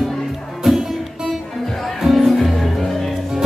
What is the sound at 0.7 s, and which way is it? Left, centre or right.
Music, centre.